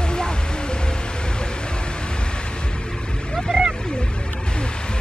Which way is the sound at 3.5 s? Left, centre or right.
Right.